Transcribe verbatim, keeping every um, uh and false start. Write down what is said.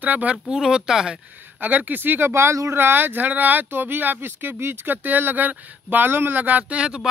भरपूर होता है। अगर किसी का बाल उड़ रहा है, झड़ रहा है, तो भी आप इसके बीज का तेल अगर बालों में लगाते हैं तो।